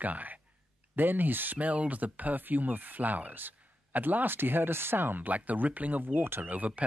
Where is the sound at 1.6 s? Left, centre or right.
Right.